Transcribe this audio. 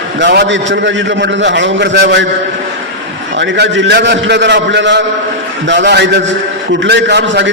गावात इचलकरंजीतलं म्हटलं तर हळवणकर साहेब आहेत आणि काय जिल्ह्यात असलं तर आपल्याला दादा आहेतच. कुठलंही काम सांगितलं.